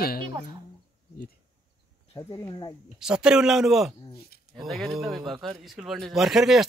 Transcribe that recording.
70 हुन लाउनु भयो। भर्खरको।